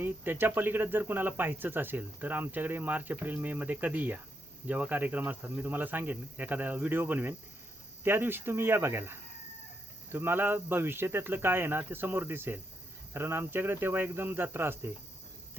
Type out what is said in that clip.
आणि त्याच्या पलीकडे जर कुणाला पाहायचंच असेल तर आमच्याकडे मार्च, एप्रिल, मेमध्ये कधी या, जेव्हा कार्यक्रम असतात, मी तुम्हाला सांगेन, एखादा व्हिडिओ बनवेन, त्या दिवशी तुम्ही या बघायला. तुम्हाला भविष्य त्यातलं काय आहे ना ते समोर दिसेल, कारण आमच्याकडे तेव्हा एकदम जत्रा असते.